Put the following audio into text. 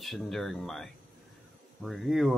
During my review